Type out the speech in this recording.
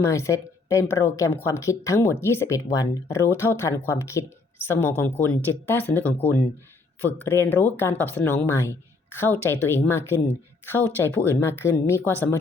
Mindset เป็นโปรแกรมความคิดทั้งหมด 21 วัน รู้เท่าทันความคิด สมองของคุณ จิตใต้สำนึกของคุณ ฝึกเรียนรู้การตอบสนองใหม่ เข้าใจตัวเองมากขึ้น เข้าใจผู้อื่นมากขึ้น มีความสามารถ